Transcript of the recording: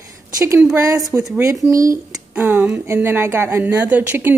Chicken breast with rib meat. And then I got another chicken